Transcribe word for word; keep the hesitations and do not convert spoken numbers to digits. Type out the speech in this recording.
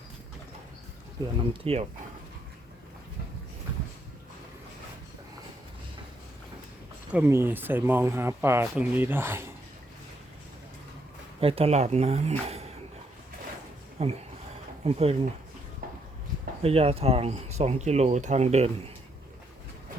เรือนำเที่ยว ก็มีใส่มองหาปลาตรงนี้ได้ ไปตลาดน้ำ อำเภอ ระยะทางสองกิโลทางเดิน